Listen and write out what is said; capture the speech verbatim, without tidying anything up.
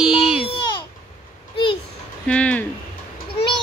हम्म।